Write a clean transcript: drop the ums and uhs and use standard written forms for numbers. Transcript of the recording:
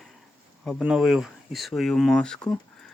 Обновив і свою маску.